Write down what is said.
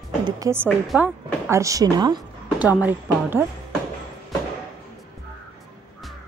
ಇದಕ್ಕೆ ಸ್ವಲ್ಪ ಅರಿಶಿನ, ಟರ್ಮರಿಕ್ ಪೌಡರ್.